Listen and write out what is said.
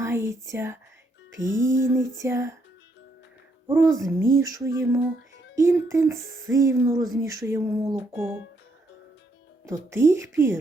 Піниться, розмішуємо, інтенсивно розмішуємо молоко до тих пір,